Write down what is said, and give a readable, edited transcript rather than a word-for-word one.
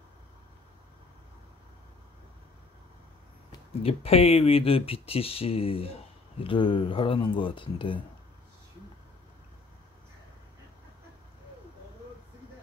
이게 Pay with BTC를 하라는 것 같은데.